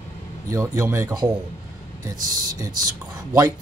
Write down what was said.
You'll make a hole. It's quite